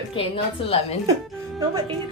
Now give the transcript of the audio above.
Okay, no to lemon. No, but